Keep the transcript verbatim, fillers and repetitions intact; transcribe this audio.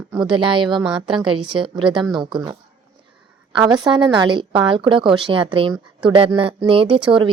മുതലായവ മാത്രം കഴിച്ച് വ്രതം നോക്കുന്നു. അവസാന നാളിൽ പാൽക്കുട ഘോഷയാത്രയും തുടർന്ന് നേദ്യച്ചോറ്.